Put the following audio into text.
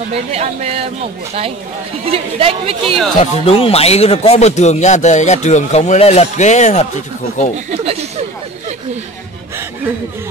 Bên đây ăn mỏng của tay. Đấy mới chi. Thật đúng mày cứ có bức tường nhà trường không đấy lật ghế thật khổ khổ.